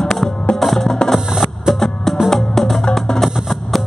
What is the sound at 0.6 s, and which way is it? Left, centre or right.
Music, centre.